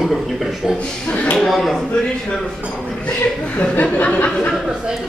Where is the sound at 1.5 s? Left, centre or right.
Centre.